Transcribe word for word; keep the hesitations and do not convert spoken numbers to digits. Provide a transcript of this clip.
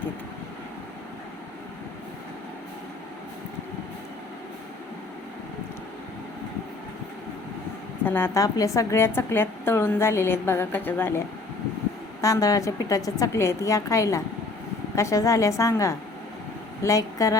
चला आता आपल्या सगळ्या चकल्या तळून झालेल्या आहेत. बघा कशा झाल्या. तांदळाच्या पिठाच्या चकल्या आहेत, या खायला. कशा झाल्या सांगा. लाईक करा.